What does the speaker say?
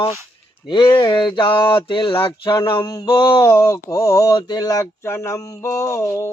ఏ జాతి లక్షణంబో కోతి లక్షణంబో.